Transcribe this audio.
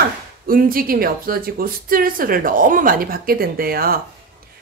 움직임이 없어지고 스트레스를 너무 많이 받게 된대요.